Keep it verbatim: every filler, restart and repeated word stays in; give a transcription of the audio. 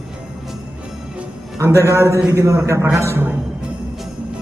അന്ധകാരത്തിലിരിക്കുന്നവർക്ക് പ്രകാശമായി.